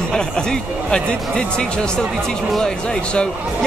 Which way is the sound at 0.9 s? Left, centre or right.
Centre.